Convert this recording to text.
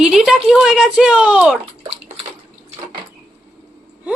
পিড়িটা কি হয়ে গেছে ওর?